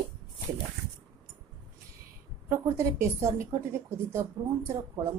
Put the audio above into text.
ଥିଲେ। ପ୍ରକୃତରେ ପେଶାୱାର ନିକଟରେ ଖୋଦିତ ବ୍ରୋଞ୍ଜର ଖୋଳ।